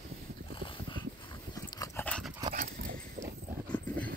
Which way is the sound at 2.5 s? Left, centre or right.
Right.